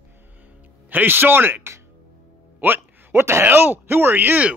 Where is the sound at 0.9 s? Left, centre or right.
Right.